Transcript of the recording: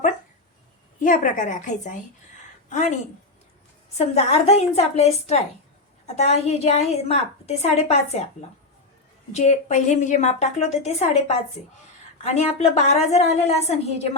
आपण ह्या प्रकारे आखायचं आहे. आणि समजा अर्धा इंच आपला एक्स्ट्रा आहे. आता हे जे आहे माप ते 5.5 आहे आपलं, जे पहिले मी जे माप टाकलं होतं ते 5.5 आहे आणि आपलं 12 जर आलेलं असेल, हे जे.